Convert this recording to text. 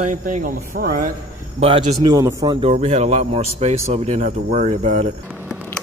Same thing on the front, but I just knew on the front door we had a lot more space, so we didn't have to worry about it.